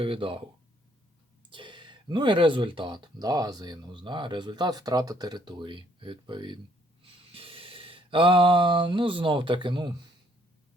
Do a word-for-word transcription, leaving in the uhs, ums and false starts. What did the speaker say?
Відав. Ну і результат, да, Азинус, да, результат — втрата території, відповідно. А, ну, знов таки, ну.